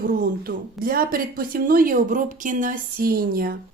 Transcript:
ґрунту, для передпосівної обробки насіння.